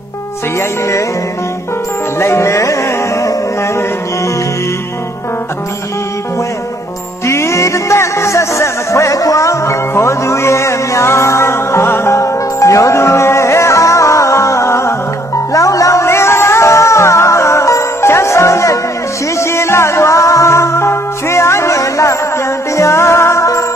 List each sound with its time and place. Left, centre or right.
0.6 s music: left
2.1 s music: left
7.2 s music: left